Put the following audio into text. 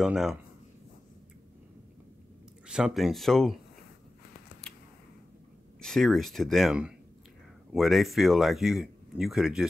Now, something so serious to them where they feel like you could have just